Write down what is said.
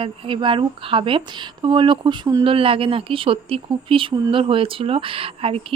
এবারও খাবে। তো বললো খুব সুন্দর লাগে নাকি, সত্যি খুবই সুন্দর হয়েছিল আর কি।